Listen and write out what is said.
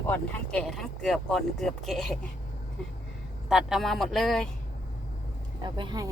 อ่อนทั้งแก่ทั้งเกือบอ่อนเกือบแก่ ตัดเอามาหมดเลย เอาไปให้